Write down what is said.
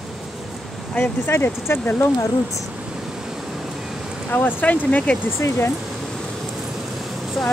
I have decided to take the longer route. I was trying to make a decision, so I